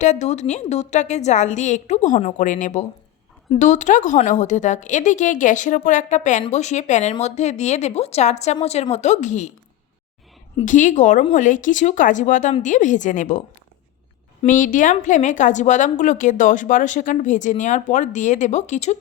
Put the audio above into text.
দুধ নিয়ে দুধটাকে জাল দিয়ে একটু ঘন করে নেব। দুধটা ঘন হতে থাক। এদিকে গ্যাসের ওপর একটা প্যান বসিয়ে প্যানের মধ্যে দিয়ে দেব 4 চামচের মতো ঘি। ঘি গরম হলে কিছু কাজু বাদাম দিয়ে ভেজে নেব। মিডিয়াম ফ্লেমে কাজু বাদামগুলোকে 10-12 সেকেন্ড ভেজে নেওয়ার পর দিয়ে দেব কিছু